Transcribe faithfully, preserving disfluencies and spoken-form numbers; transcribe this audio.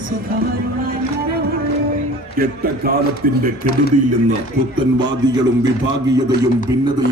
കെട്ട കാലത്തിന്റെ കെടുതിയിൽ നിന്ന് പുത്തൻവാദികളും വിഭാഗീയതയും ഭിന്നതയും.